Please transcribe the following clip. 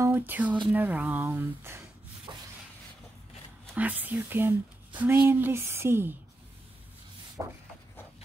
Now turn around. As you can plainly see.